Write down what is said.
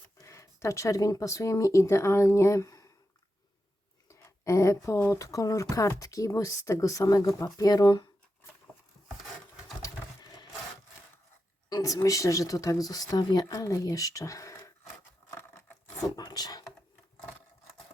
Ta czerwień pasuje mi idealnie pod kolor kartki, bo jest z tego samego papieru. Więc myślę, że to tak zostawię, ale jeszcze zobaczę.